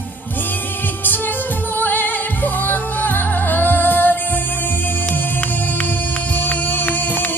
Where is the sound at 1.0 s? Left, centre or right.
Left.